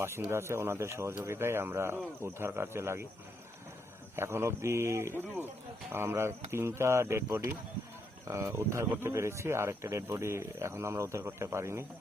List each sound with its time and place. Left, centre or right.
0.3 s speech: right
4.1 s speech: right